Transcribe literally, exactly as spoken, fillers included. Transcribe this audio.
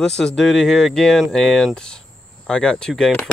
This is Duty here again, and I got two games from